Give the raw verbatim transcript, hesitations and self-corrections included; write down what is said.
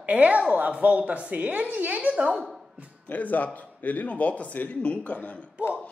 Ela volta a ser ele e ele não. Exato. Ele não volta a ser ele nunca, né, meu? Pô.